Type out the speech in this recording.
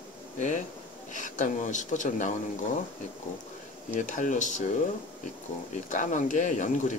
약간 뭐 spur처럼 나오는 거 있고, 이게 talus 있고, 이 까만 게 연골입니다.